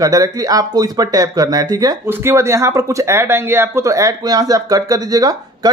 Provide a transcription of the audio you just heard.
Directly आपको इस पर टैप करना है, ठीक है। उसके बाद यहाँ पर कुछ ऐड आएंगे आपको, तो ऐड को यहाँ से आप कट कर दीजिएगा। कट